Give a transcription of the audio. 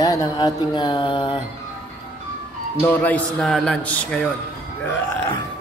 Yan ang ating no rice na lunch ngayon.